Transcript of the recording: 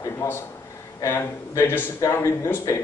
Big muscle. And they just sit down and read the newspaper.